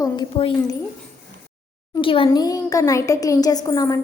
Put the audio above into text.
పొంగిపోయింది. ఇంక ఇవన్నీ ఇంకా నైటే క్లీన్ చేసుకున్నామంటే.